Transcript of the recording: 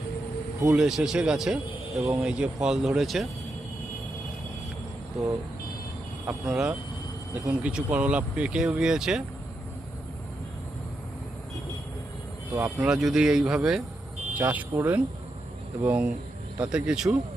ফুল এসেছে গাছে এবং এই যে ফল ধরেছে। তো আপনারা দেখুন, কিছু করলা পেকেও গিয়েছে। তো আপনারা যদি এইভাবে চাষ করেন এবং তাতে কিছু